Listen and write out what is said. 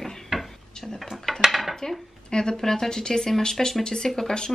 Që dhe pak të hati. Edhe për ato që qesin ma shpesh me qesi ka shumë.